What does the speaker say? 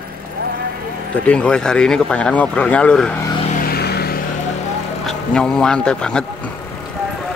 Jadi gowes hari ini kebanyakan ngobrolnya, lur. Nyantai banget.